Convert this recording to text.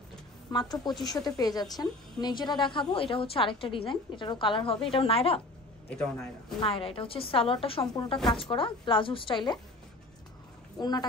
মাত্র 2500-তে পেয়ে যাচ্ছেন। নেক্সট যেটা দেখাবো এটা হচ্ছে আরেকটা ডিজাইন, এটারও কালার হবে, এটাও নায়রা, এটাও নায়রা। নায়রা। এটা হচ্ছে সালোয়ারটা সম্পূর্ণটা কাজ করা প্লাজো স্টাইলে, ওড়নাটা।